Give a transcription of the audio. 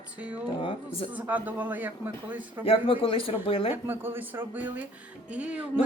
Так. Згадувала, як ми колись робили. Як ми колись робили. Як ми колись робили. І в